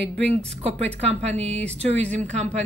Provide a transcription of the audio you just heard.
It brings corporate companies, tourism companies.